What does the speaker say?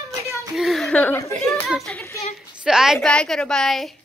सो आज बाय करो, बाय।